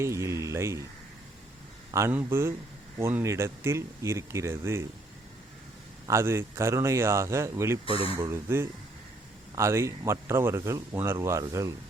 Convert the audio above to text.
இல்லை. அன்பு உன்னிடத்தில் இருக்கிறது. அது கருணையாக வெளிப்படும் பொழுது அதை மற்றவர்கள் உணர்வார்கள்.